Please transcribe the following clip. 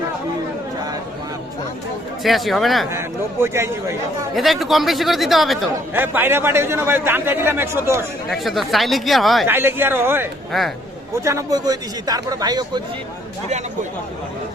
86 হবে না? হ্যাঁ, 90 চাইছি ভাই। এটা একটু কম বেশি করে দিতে হবে তো। হ্যাঁ, বাইরে পাঠে ওই জন্য ভাই দাম চাইছিলাম 110। 110 চাইলে কি আর হয়? চাইলে কি আর হয়? হ্যাঁ। 95 করে দিছি, তারপরে ভাইও করে দিছি 92।